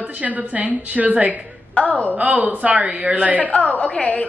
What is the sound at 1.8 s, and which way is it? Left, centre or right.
Speech, left.